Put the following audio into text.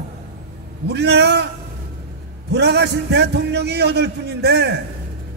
우리나라 돌아가신 대통령이 8분인데.